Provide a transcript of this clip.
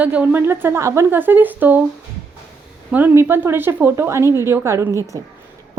घेऊन म्हटलं, चला आपण कसं दिसतो, म्हणून मी पण थोडेसे फोटो आणि व्हिडिओ काढून घेतले.